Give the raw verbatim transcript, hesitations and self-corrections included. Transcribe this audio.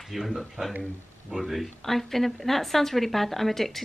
You end up playing Woody. I've been, a, that sounds really bad that I'm addicted.